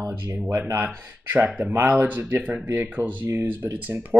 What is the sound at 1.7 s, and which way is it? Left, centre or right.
Speech, right.